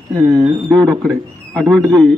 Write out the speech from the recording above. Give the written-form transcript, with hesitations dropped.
దేవుడు ఒక్కడే. అటువంటిది.